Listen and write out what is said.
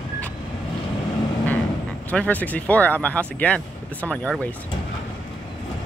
2464 at my house again, but this time on yard waste.